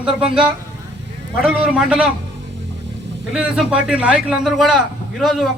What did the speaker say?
సందర్భంగా కొడవలూరు మండలం తెలుగుదేశం పార్టీ నాయకులందరూ కూడా ఈరోజు.